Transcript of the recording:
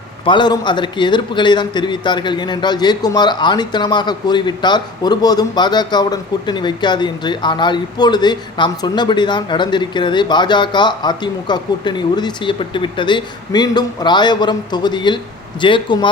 பலரும் அதற்கு எதிர்ப்புகளை தான் தெரிவித்தார்கள். ஏனென்றால் ஜெயக்குமார் ஆணித்தனமாக கூறிவிட்டார், ஒருபோதும் பாஜகவுடன் கூட்டணி வைக்காது என்று. ஆனால் இப்பொழுது நாம் சொன்னபடிதான் நடந்திருக்கிறது. பாஜக அதிமுக கூட்டணி உறுதி செய்யப்பட்டு விட்டது. மீண்டும் ராயபுரம் தொகுதியில் ஜெயக்குமார்.